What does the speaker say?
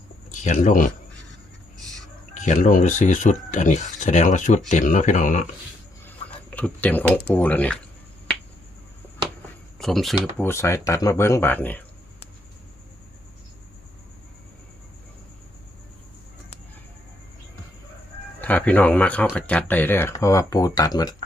เขียนลง เขียนลงซื้อสุด อันนี้แสดงว่าชุดเต็มเนาะพี่น้องเนาะ ชุดเต็มของปูแล้วเนี่ย สมซื้อปูสายตัดมาเบิ้งบาทเนี่ย ถ้าพี่น้องมาเข้ากระจัดได้เด้อเพราะว่าปูตัดหมด